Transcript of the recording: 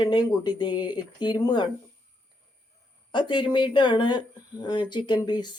എണ്ണയും കൂട്ടി തിരുമുകയാണ്. അത് തിരുമ്മിയിട്ടാണ് ചിക്കൻ പീസ്.